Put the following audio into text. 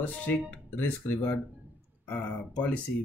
Strict risk reward policy.